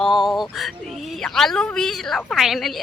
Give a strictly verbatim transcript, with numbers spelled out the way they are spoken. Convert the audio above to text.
आलो बीचला फायनली.